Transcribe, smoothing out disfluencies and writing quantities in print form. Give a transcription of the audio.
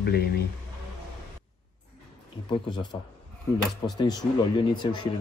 Problemi. E poi cosa fa? Lui la sposta in su, l'olio inizia a uscire.